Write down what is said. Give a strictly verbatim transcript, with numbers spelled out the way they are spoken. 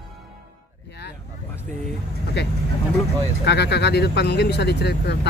Ya. Pasti. Oke. Kakak-kakak di depan mungkin bisa diceritakan.